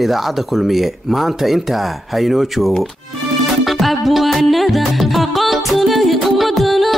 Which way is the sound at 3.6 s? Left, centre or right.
Centre.